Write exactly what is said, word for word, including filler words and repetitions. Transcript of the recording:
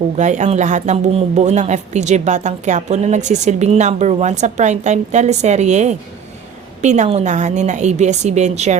Pugay ang lahat ng bumubuo ng F P J Batang Quiapo na nagsisilbing number one sa primetime teleserye. Pinangunahan ni na A B S C B N Chairman